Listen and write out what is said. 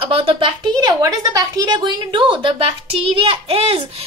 About the bacteria. What is the bacteria going to do? The bacteria is